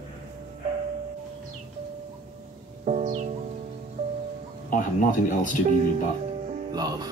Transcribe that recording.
I have nothing else to give you but love.